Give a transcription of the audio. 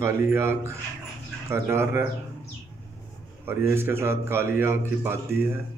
काली आँख का नर है और ये इसके साथ काली आँख की मादी है।